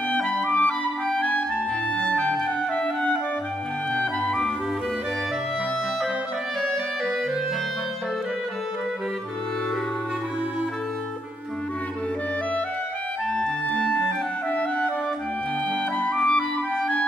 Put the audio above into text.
(no speech)